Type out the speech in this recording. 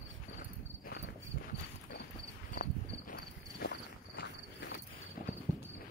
(no speech)